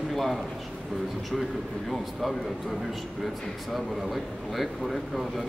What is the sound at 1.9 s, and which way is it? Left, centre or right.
Speech, centre.